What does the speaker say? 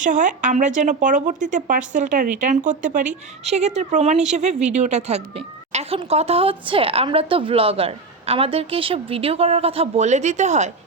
হয়, আমরা যেন পরবর্তীতে পার্সেলটা রিটার্ন করতে পারি, সেক্ষেত্রে প্রমাণ হিসেবে ভিডিওটা থাকবে। এখন কথা হচ্ছে, আমরা তো ব্লগার, আমাদেরকে এসব ভিডিও করার কথা বলে দিতে হয়।